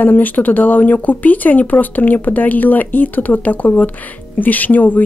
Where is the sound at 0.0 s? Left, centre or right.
Left.